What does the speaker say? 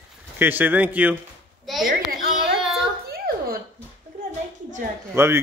Okay, say thank you. Very nice. Oh, that's so cute. Look at that Nike jacket. Love you.